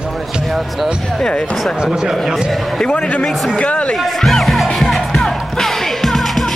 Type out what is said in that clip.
Want to show you how it's done? Yeah, just say hi. He wanted to meet some girlies.